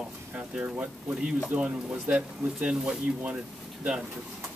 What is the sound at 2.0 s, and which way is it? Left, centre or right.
Speech, centre.